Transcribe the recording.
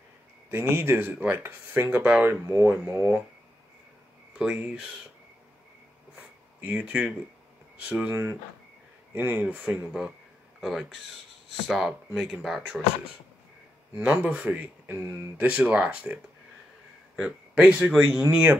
They need to, like, think about it more and more. Please. YouTube, Susan, you need to think about, like, stop making bad choices. Number 3, and this is the last tip. Basically, you need a